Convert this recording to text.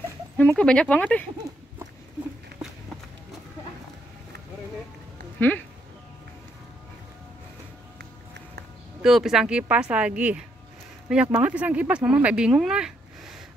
Nyamuknya banyak banget ya. Tuh pisang kipas lagi. Banyak banget pisang kipas, mama sampai bingung nah.